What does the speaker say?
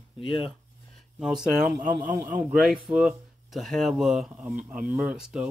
Yeah. You know what I'm saying? I'm grateful to have a merch store.